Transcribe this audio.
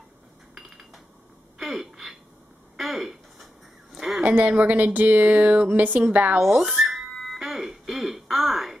H A N And then we're going to do missing vowels. A E I.